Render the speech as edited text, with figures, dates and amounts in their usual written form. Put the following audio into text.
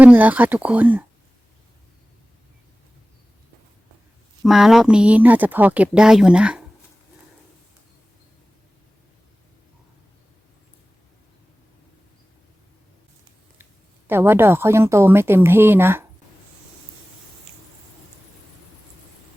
ขึ้นแล้วค่ะทุกคน มารอบนี้น่าจะพอเก็บได้อยู่นะ แต่ว่าดอกเขายังโตไม่เต็มที่นะ